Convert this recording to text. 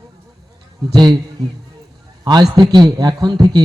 যে আজ থেকে, এখন থেকে।